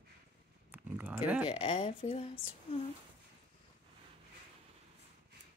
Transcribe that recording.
Gotta Got it. get every last one.